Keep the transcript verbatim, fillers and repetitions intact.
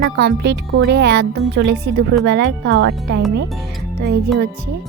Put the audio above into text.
Complete করে একদম চলে এসেছি দুপুরবেলায় খাওয়ার টাইমে। তো এই যে হচ্ছে।